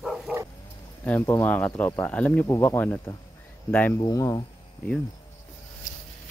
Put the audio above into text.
Ayan po mga katropa. Alam niyo po ba kung ano to? Ang daming bunga oh. Ayun.